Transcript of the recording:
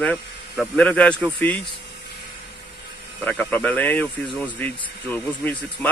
Né? Na primeira viagem que eu fiz para cá, para Belém, eu fiz uns vídeos de alguns municípios.